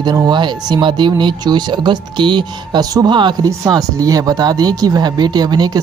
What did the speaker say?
निधन हुआ है। सीमा देव ने 24 अगस्त की सुबह आखिरी सांस ली है। बता दें कि वह बेटे अभिनय के